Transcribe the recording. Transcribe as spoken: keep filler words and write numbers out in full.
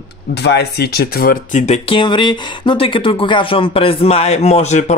двадесет и четвърти декември, но тъй като го качвам през май, може.